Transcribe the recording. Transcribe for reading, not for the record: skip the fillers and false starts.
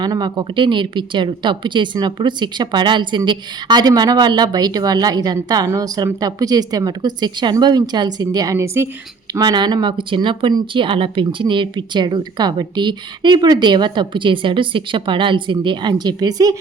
నాన్న మాకు ఒకటే నేర్పించాడు, తప్పు చేసినప్పుడు శిక్ష పడాల్సిందే, అది మన వల్ల బయట వల్ల ఇదంతా అనవసరం, తప్పు చేస్తే మటుకు శిక్ష అనుభవించాల్సిందే అనేసి మా నాన్న మాకు చిన్నప్పటి నుంచి అలా పెంచి నేర్పించాడు. కాబట్టి ఇప్పుడు దేవ తప్పు చేశాడు, శిక్ష పడాల్సిందే అని చెప్పేసి.